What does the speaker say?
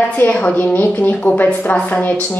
Hodiny knihkupectva Slnečník.